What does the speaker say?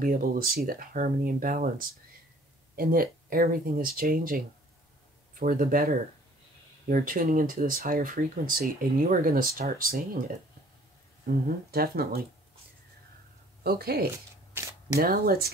Be able to see that harmony and balance, and that everything is changing for the better. You're tuning into this higher frequency and you are going to start seeing it. Definitely. Okay, now let's